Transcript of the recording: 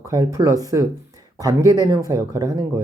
역할 플러스 관계대명사 역할을 하는 거예요.